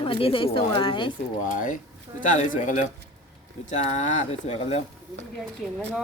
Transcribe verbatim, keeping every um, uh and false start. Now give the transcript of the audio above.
สวัสดีสวย สวยๆดูจ้าสวยๆกันเร็ว ดูจ้าสวยๆกันเร็ว เรียนเก่งแล้วเนาะ